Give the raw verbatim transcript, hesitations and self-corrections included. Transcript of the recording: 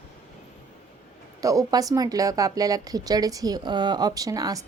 तर उपास म्हटलं का आपल्याला खिचडीच ही ऑप्शन असते.